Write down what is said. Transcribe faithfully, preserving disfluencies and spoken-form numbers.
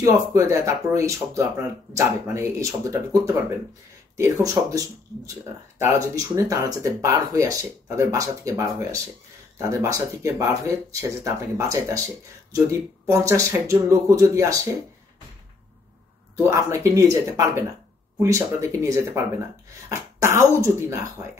Of করে দেয়, তারপরে এই শব্দ আপনার যাবে, মানে এই শব্দটা আপনি করতে পারবেন। তো এরকম শব্দ তারা যদি শুনে, তারা যাতে বার হয়ে আসে, তাদের বাসা থেকে বার হয়ে আসে, তাদের বাসা থেকে বার হয়ে সে যাতে আপনাকে বাঁচাইতে আসে। যদি পঞ্চাশ ষাট জন লোকও যদি আসে তো আপনাকে নিয়ে যেতে পারবে না, পুলিশ আপনাদেরকে নিয়ে যেতে পারবে না। আর তাও যদি না হয়।